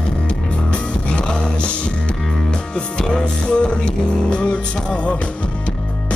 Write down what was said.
Hush, the first word you were taught.